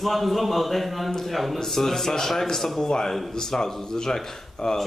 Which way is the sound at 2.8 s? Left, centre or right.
Left.